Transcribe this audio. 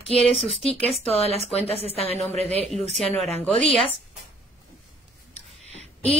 Adquiere sus tickets, todas las cuentas están en nombre de Luciano Arango Díaz. Y